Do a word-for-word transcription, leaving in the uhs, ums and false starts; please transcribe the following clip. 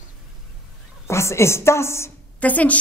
Was ist das? Das sind